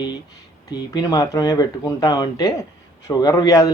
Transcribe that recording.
తీపిని మాత్రమే పెట్టుకుంటామంటే షుగర్ వ్యాధి.